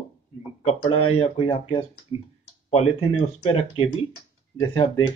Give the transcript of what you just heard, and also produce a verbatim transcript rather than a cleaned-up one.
कपड़ा या कोई आपके पास पॉलीथिन है उस पर रख के भी, जैसे आप देख।